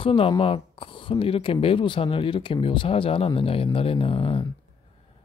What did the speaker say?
아마 큰 이렇게 메루산을 이렇게 묘사하지 않았느냐, 옛날에는.